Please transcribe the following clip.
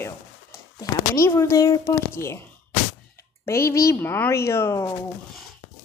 They have an evil there, but yeah. Baby Mario.